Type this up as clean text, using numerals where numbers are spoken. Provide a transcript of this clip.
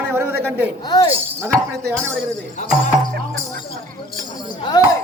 வருவதை கண்டேன். மதம் பிடித்த யானை வருகிறது.